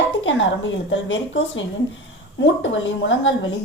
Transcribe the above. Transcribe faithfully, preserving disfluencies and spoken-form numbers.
Sciatica நரம்பு இழுத்தல், varicose vein, மூட்டு வலி, முழங்கால் வலி.